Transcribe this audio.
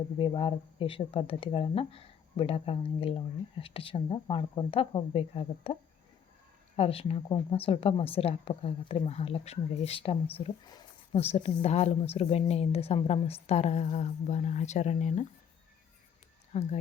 ಭಾರತ ದೇಶದ ಪದ್ಧತಿಗಳನ್ನು ಬಿಡೋಕ್ಕಾಗಂಗಿಲ್ಲ ನೋಡಿರಿ. ಅಷ್ಟು ಚಂದ ಮಾಡ್ಕೊತ ಹೋಗ್ಬೇಕಾಗತ್ತೆ. ಅರಿಶಿನ, ಕುಂಕುಮ, ಸ್ವಲ್ಪ ಮೊಸರು ಹಾಕ್ಬೇಕಾಗತ್ತೆ ರೀ. ಮಹಾಲಕ್ಷ್ಮಿಗೆ ಇಷ್ಟ ಮೊಸರು. ಮೊಸರಿನಿಂದ, ಹಾಲು ಮೊಸರು ಬೆಣ್ಣೆಯಿಂದ ಸಂಭ್ರಮಿಸ್ತಾರೆ ಹಬ್ಬನ ಆಚರಣೆನ. ಹಾಗಾಗಿ.